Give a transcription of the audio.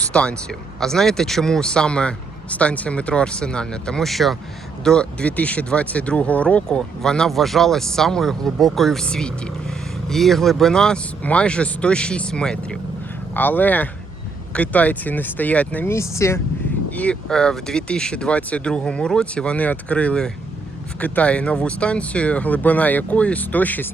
Станцію. А знаєте, чому саме станція метро Арсенальна? Тому що до 2022 року вона вважалась самою глибокою в світі. Її глибина майже 106 метрів. Але китайці не стоять на місці, і в 2022 році вони відкрили в Китаї нову станцію, глибина якої 116.